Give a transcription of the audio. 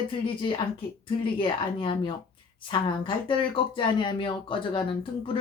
들리게 아니하며 상한 갈대를 꺾지 아니하며 꺼져가는 등불을.